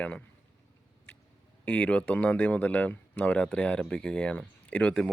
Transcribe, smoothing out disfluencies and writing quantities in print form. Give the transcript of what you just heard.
ഈ 21-ാം തീയതി മുതൽ നവരാത്രി ആരംഭിക്കുകയാണ്. 23.